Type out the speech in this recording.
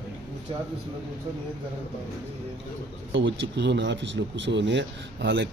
వచ్చి కూర్చొని ఆఫీసులో కూర్చొని ఆ లెక్క.